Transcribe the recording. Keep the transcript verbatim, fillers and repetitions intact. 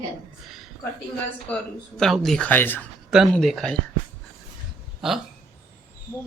Cutting જ કરું છું. તો આવું દેખાય છે, તનું દેખાય છે? હા.